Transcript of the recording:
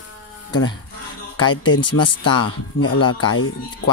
Cái này, kaiten shimashita nghĩa là cái.